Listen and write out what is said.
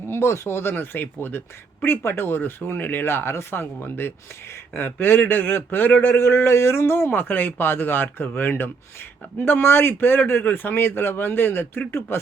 ரொம்ப சோதனை செய்யப்போகுது. இப்படிப்பட்ட ஒரு சூழ்நிலையில் அரசாங்கம் வந்து பேரிடர்களில் இருந்தும் மக்களை பாதுகாக்க வேண்டும். இந்த மாதிரி பேரிடர்கள் சமயத்தில் வந்து இந்த திருட்டு.